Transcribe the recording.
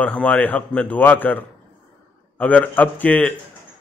और हमारे हक़ में दुआ कर। अगर अब के।